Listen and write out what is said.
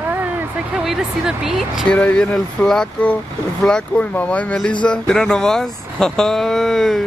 I can't wait to see the beach. Mira, ahí viene el flaco, mi mamá y Melissa. Mira nomás. Ay.